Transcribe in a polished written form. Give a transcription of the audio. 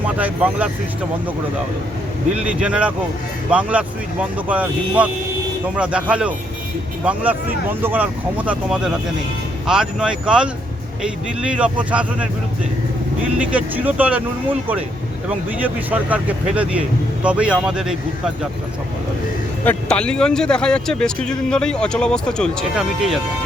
মাথায় বাংলা সুইচটা বন্ধ করে দেওয়া হলো। দিল্লি জেনে রাখো, বাংলা সুইচ বন্ধ করার হিম্মত তোমরা দেখালেও বাংলা সুইচ বন্ধ করার ক্ষমতা তোমাদের হাতে নেই। আজ নয় কাল এই দিল্লির অপশাসনের বিরুদ্ধে দিল্লিকে চিরতরে নির্মূল করে এবং বিজেপি সরকারকে ফেলে দিয়ে তবেই আমাদের এই ভূতনাথ যাত্রা সফল হবে। টালিগঞ্জে দেখা যাচ্ছে বেশ কিছুদিন ধরেই অচলাবস্থা চলছে। এটা মিটে যাবে।